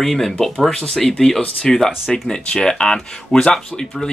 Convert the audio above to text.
Freeman, but Bristol City beat us to that signature and was absolutely brilliant.